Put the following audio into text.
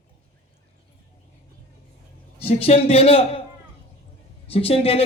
शिक्षण देणे.